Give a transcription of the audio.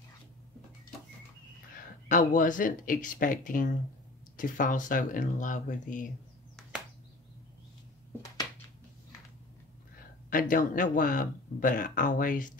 I wasn't expecting to fall so in love with you. I don't know why, but I always